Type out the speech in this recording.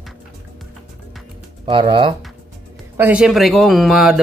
Para kasi siyempre kung